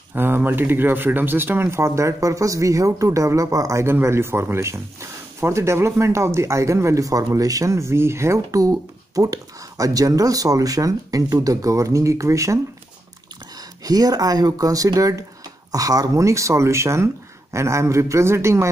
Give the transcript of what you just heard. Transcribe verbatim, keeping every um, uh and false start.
uh, multi-degree of freedom system, and for that purpose we have to develop a eigenvalue formulation. For the development of the eigenvalue formulation, we have to put a general solution into the governing equation. Here I have considered a harmonic solution and I am representing my